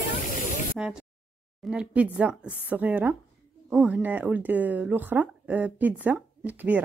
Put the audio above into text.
هنا البيتزا الصغيرة وهنا ولد الأخرى بيتزا الكبيرة.